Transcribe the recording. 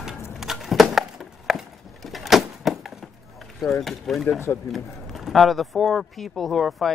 Sorry, I'm just brain dead subhuman. Out of the four people who are fighting.